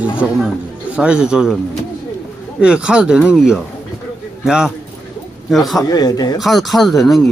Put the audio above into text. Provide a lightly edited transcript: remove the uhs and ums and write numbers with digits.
조금만 사이즈 조절은. 예, 카드 되는 기요. 야, 예, 카드 되는 기.